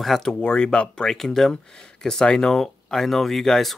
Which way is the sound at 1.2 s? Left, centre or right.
Centre.